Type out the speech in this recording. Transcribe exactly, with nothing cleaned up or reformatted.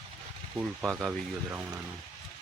ફૂલ પાક આવી ગયો છે રાવણાનો.